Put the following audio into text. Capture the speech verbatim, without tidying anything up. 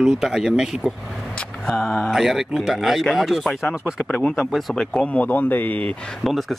Recluta allá en México. Ah, allá recluta. Okay. Es que hay muchos paisanos pues que preguntan pues sobre cómo, dónde y dónde es que